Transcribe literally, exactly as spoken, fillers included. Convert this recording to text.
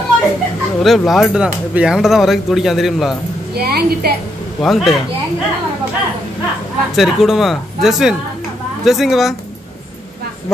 ஒரே விளாட்டு தான். இப்போ என்கிட்ட தான் வரைக்கும் துடிக்கான் தெரியுங்களா? என்கிட்ட வாங்கிட்டயா? சரி கூடுமா ஜஸ்வின், ஜஸ்விங்க வா.